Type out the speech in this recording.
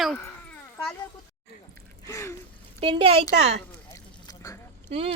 ತಿಂಡಿ ಆಯ್ತಾ?